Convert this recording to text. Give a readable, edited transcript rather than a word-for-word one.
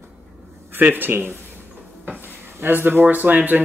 15. As the boar slams in